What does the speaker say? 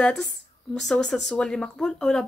السادس، المستوى السادس هو اللي مقبول، اولا.